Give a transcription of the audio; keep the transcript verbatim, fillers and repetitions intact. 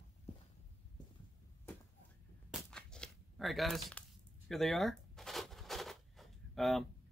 All right, guys, here they are. Um,